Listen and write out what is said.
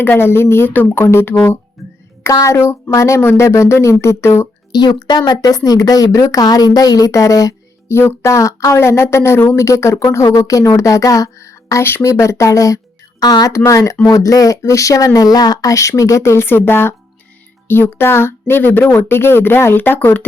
ಗಳಲ್ಲಿ ನೀರು ತುಂಬಿಕೊಂಡಿದ್ವು. ಕಾರು ಮನೆ ಮುಂದೆ ಬಂದು ನಿಂತಿತ್ತು. ಯುಕ್ತ ಮತ್ತೆ ಸ್ನಿಗ್ಧ ಇಬ್ರು ಕಾರಿಂದ ಇಳಿತಾರೆ. ಯುಕ್ತ ಅವಳನ್ನ ತನ್ನ ರೂಮಿಗೆ ಕರ್ಕೊಂಡು ಹೋಗೋಕೆ ನೋಡಿದಾಗ ಅಶ್ಮಿ ಬರ್ತಾಳೆ. ಆತ್ಮನ್ ಮೊದ್ಲೇ ವಿಷಯವನ್ನೆಲ್ಲ ಅಶ್ಮಿಗೆ ತಿಳಿಸಿದ್ದ. ಯುಕ್ತ, ನೀವಿಬ್ರು ಒಟ್ಟಿಗೆ ಇದ್ರೆ ಅಳ್ತಾ ಕೂರ್ತೀರ.